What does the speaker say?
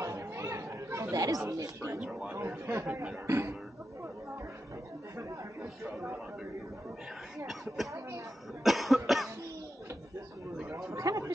Oh, that is nifty. Springs are a lot bigger than I think they are down there. Those trout are a lot bigger than What kind of fish?